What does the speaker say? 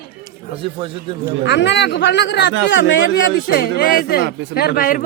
হাজি ফয়জুদ্দিন। আপনারা গোপালনগর আত্মীয় মেয়ে বিয়া দিছে, এই যে ফের বাইর।